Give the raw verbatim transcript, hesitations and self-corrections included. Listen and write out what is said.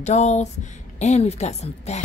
Dolls, and we've got some fashion.